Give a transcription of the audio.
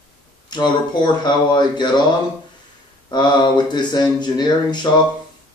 I'll report how I get on with this engineering shop.